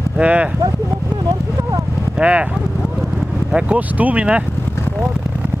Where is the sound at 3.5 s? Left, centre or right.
Right.